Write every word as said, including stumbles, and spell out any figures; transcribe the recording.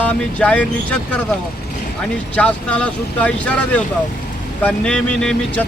आम्ही जाहीर निषेध करत आहोत आणि शासनाला सुद्धा इशारा देत आहोत का नेहमी नेहमी.